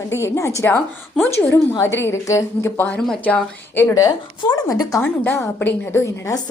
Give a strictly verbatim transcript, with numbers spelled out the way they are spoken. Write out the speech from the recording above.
வந்து என்ன ஆச்சுடா, மூஞ்சி ஒரு மாதிரி இருக்கு. இங்க பாரு மச்சான், என்னோட போனை வந்து காணும்டா அப்படின்னதும் என்னடா.